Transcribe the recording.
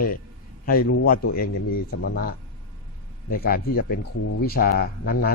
ให้รู้ว่าตัวเองเนี่ยมีสมณะ ในการที่จะเป็นครูวิชานั้นๆ